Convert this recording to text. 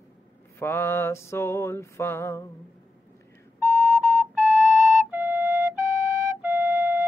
Fa, sol, fa.